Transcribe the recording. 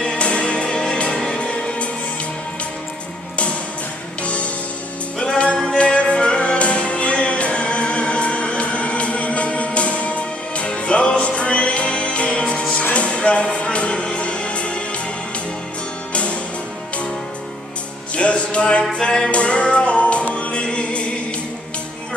But I never knew those dreams could slip right through, just like they were only.